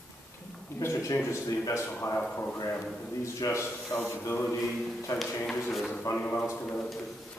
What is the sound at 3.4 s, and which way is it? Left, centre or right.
Speech, left.